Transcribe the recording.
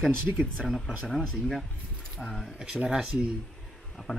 Sedikit sarana prasarana sehingga akselerasi.